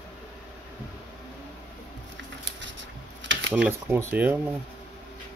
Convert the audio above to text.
Son las, ¿cómo se llama?